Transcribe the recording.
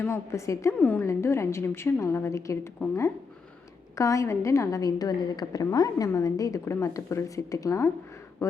உப்பு சேர்த்து 3லேருந்து ஒரு 5 நிமிஷம் நல்லா வதக்கி எடுத்துக்கோங்க. காய் வந்து நல்லா வெந்து வந்ததுக்கப்புறமா நம்ம வந்து இது கூட மற்ற பொருள் சேர்த்துக்கலாம்.